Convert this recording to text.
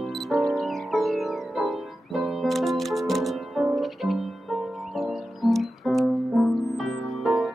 (no speech)